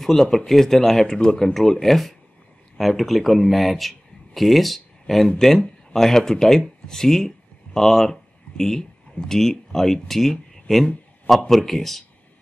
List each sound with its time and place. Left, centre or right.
0.0 s a man's voice: centre